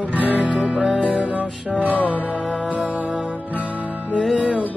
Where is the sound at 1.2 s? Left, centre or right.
Right.